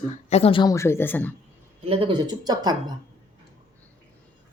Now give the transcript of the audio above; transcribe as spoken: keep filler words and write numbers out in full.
এখন সমস্যা হইতেছে না। এলে তো কইছে চুপচাপ থাকবা।